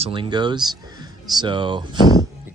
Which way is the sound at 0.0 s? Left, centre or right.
Centre.